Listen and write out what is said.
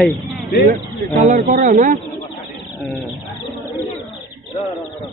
Colour করা না।